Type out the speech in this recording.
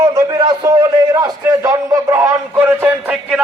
নবী রাসূল এই রাষ্ট্রে জন্মগ্রহণ করেছেন, ঠিক কিনা?